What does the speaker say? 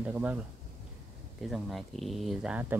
Đây các bác rồi. Cái dòng này thì giá tầm.